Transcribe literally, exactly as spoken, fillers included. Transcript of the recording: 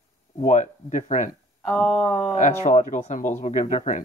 what different Oh. astrological symbols will give different.